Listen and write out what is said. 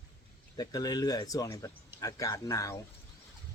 แต่ก็เรื่อยๆ ช่วงนี้อากาศหนาว